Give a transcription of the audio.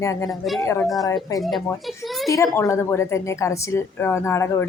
അങ്ങനെ അവർ ഇറങ്ങാറായപ്പോൾ എന്റെ മോൻ സ്ഥിരം ഉള്ളതുപോലെ തന്നെ കരച്ചിൽ നാടകം.